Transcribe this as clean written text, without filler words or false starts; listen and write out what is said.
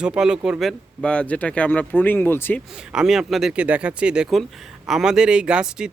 ঝোপালো করবেন বা যেটাকে আমরা প্রুনিং বলছি, আমি আপনাদেরকে দেখাচ্ছি। দেখুন, আমাদের এই গাছটি।